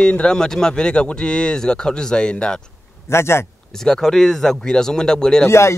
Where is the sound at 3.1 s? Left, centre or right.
Left.